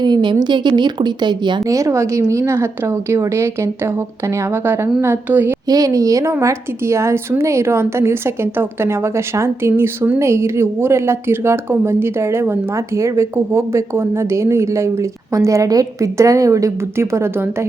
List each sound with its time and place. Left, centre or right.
0.0 s a woman's voice: right
1.6 s a woman's voice: right
5.6 s a woman's voice: right